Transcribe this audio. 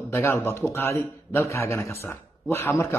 Dagaal baad ku qaadi, dalkaagana ka saar. Waxaa markaa.